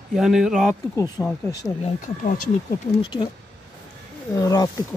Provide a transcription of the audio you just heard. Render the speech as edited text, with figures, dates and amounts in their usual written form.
Yani rahatlık olsun arkadaşlar. Yani kapı açılıp kapanırken rahatlık olsun.